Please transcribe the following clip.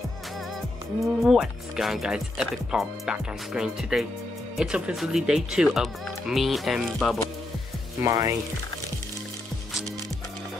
What's going on, guys? Epic Paul back on screen today. It's officially day 2 of me and Bubble, my